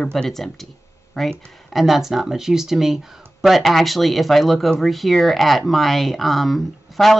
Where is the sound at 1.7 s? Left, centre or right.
Centre.